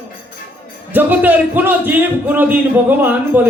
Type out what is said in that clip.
জগতের কোন জীব কোনদিন ভগবান বলে।